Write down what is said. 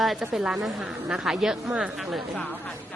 จะเป็นร้านอาหารนะคะ เยอะมากเลย